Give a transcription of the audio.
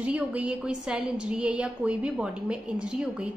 हो गई है, कोई सेल इंजरी है या कोई भी बॉडी में इंजरी हो गई।